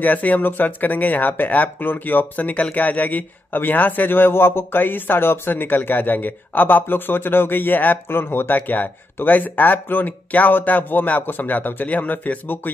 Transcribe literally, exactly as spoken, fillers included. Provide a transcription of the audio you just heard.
जैसे ही हम लोग सर्च करेंगे यहाँ पे ऐप क्लोन की ऑप्शन निकल के आ जाएगी। अब यहाँ से जो है वो आपको कई सारे ऑप्शन निकल के आ जाएंगे। अब आप लोग सोच रहे होंगे ये ऐप क्लोन होता क्या है, तो guys app clone क्या होता है वो मैं आपको समझाता हूँ। चलिए हमने फेसबुक को।